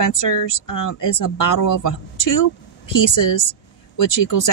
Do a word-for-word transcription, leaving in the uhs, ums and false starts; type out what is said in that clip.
Spencer's um, is a bottle of uh, two pieces, which equals